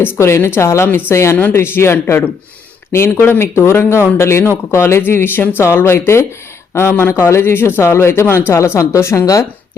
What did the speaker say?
చేసుకోలేను, చాలా మిస్ అయ్యాను అని రిషి అంటాడు. నేను కూడా మీకు దూరంగా ఉండలేను. ఒక కాలేజీ విషయం సాల్వ్ అయితే, మన కాలేజీ విషయం సాల్వ్ అయితే మనం చాలా సంతోషంగా.